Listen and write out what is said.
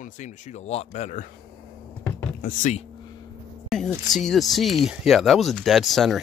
One seemed to shoot a lot better. Let's see. Let's see. Yeah, that was a dead center.